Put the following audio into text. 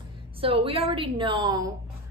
So we already know